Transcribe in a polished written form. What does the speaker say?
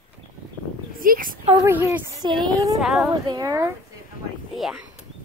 Zeke's over here sitting over there. Yeah.